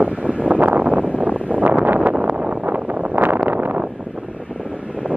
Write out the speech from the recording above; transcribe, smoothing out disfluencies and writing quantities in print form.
(no speech)